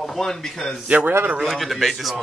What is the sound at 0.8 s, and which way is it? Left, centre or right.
Speech, right.